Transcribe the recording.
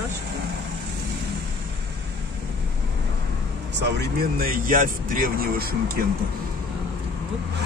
Современная явь древнего Шымкента.